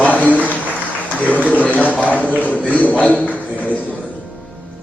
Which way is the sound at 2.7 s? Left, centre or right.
Left.